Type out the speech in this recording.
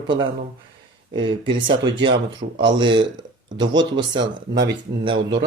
Пропиленом 50-го діаметру, але доводилося навіть неодноразово.